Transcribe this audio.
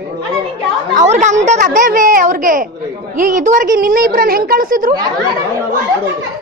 ಅವ್ರಿಗೆ ಅಂದಾಗ ಅದೇ ವೇ ಅವ್ರಿಗೆ. ಇದುವರೆಗೆ ನಿನ್ನೆ ಇಬ್ರನ್ನ ಹೆಂಗ್ ಕಳಿಸಿದ್ರು?